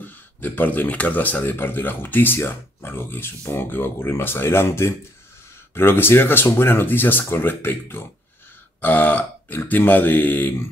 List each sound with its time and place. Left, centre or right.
0.0 s speech: left